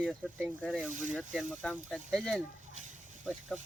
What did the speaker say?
Shooting કરે એવું બધું અત્યારમાં કામકાજ થઈ જાય ને પછી.